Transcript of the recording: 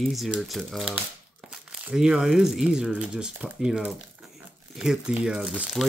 Easier to, and you know, it is easier to just, you know, hit the display.